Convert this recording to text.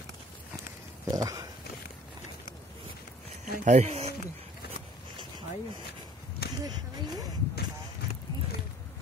Yeah. Hi. How are you? Good. How are you?